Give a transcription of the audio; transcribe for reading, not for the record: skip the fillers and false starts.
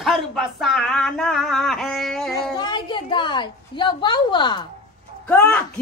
घर बसाना है। दाय गे दाय, यौ बौआ। काकी।